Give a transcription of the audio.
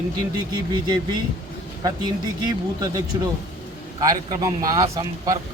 ఇంటింటికి బీజేపీ, ప్రతి ఇంటికి బూత్ అధ్యక్షుడు కార్యక్రమం మహాసంపర్క్.